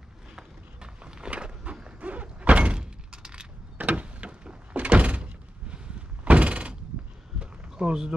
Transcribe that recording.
Close the